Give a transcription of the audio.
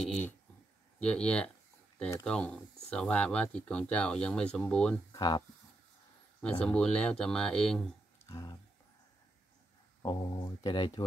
อีกเยอะแยะ แต่ต้องสภาวะจิตของเจ้ายังไม่สมบูรณ์ ครับ เมื่อสมบูรณ์แล้วจะมาเอง ครับ โอ้จะได้ช่วย